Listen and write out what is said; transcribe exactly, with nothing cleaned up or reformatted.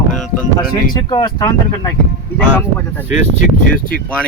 તંત્રની સ્વૈચ્છિક સ્થળાંતર કરી નાખ્યું, બીજા હા, ગામોમાં જતા રહ્યા. સ્વૈચ્છિક સ્વૈચ્છિક પાણી.